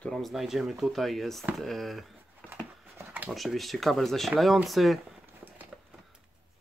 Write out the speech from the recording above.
Którą znajdziemy tutaj, jest oczywiście kabel zasilający.